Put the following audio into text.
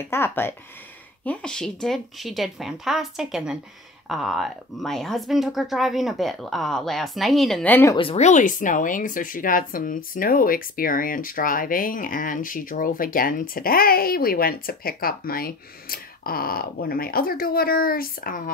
That. But yeah, she did fantastic. And then my husband took her driving a bit last night, and then it was really snowing, so she got some snow experience driving, and she drove again today. We went to pick up my one of my other daughters.